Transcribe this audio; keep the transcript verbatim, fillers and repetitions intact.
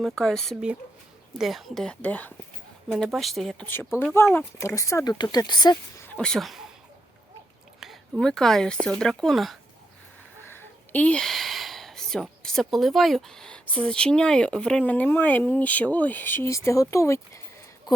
Вмикаю собі, де, де, де. Мене, бачите, я тут ще поливала, то розсаду, то те, то все. Ось. О. Вмикаю ось цього дракона. І все, все поливаю, все зачиняю, время немає, мені ще, ой, ще їсти готовить.